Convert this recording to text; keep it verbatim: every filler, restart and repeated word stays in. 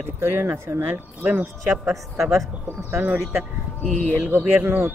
Territorio nacional, vemos Chiapas, Tabasco, cómo están ahorita, y el gobierno.